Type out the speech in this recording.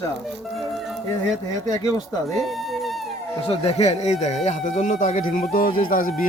হেতে একই অবস্থা। দর্শক দেখেন, এই দেখেন, এই হাতের জন্য তাকে ঠিকমতো যে তার বিয়ে।